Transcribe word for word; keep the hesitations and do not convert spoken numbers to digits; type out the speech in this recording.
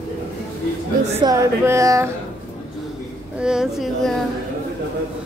इस साइड पे है ये चीजें हैं।